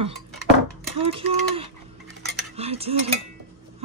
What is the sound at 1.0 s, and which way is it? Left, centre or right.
Speech, centre.